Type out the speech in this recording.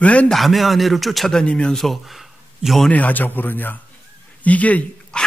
왜 남의 아내를 쫓아다니면서 연애하자고 그러냐? 이게.